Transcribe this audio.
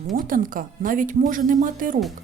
Мотанка навіть може не мати рук.